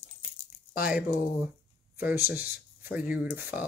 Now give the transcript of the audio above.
Bible verses for you to follow.